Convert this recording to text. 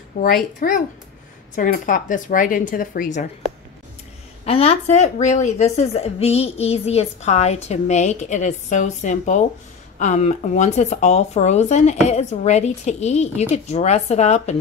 right through. So we're going to pop this right into the freezer. And that's it, really. This is the easiest pie to make. It is so simple. Once it's all frozen, it is ready to eat. You could dress it up and